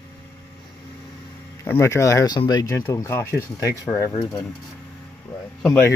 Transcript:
I'd much rather have somebody gentle and cautious and takes forever than somebody